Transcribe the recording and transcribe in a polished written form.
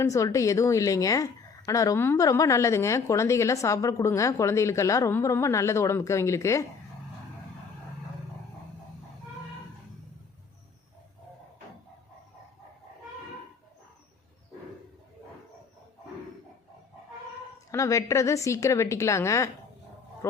சொல்லிட்டு எதுவும் இல்லைங்க. ஆனால் ரொம்ப ரொம்ப நல்லதுங்க. குழந்தைகள்லாம் சாப்பிட கொடுங்க. குழந்தைகளுக்கெல்லாம் ரொம்ப ரொம்ப நல்லது உடம்புக்கு அவங்களுக்கு. ஆனால் வெட்டுறது சீக்கிரம் வெட்டிக்கலாங்க.